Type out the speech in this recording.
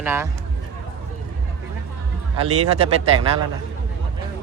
นะอลีเขาจะไปแต่งหน้าแล้วนะ